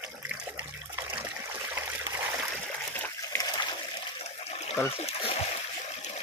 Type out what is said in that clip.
Talsik.